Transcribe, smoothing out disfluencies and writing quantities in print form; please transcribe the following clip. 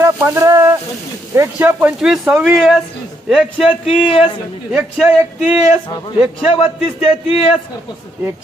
15, 125, 26, 130, 131, 132, 33.